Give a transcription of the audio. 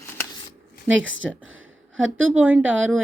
Next 10.6.